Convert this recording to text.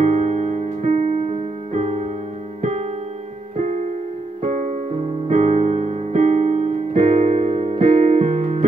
(no speech)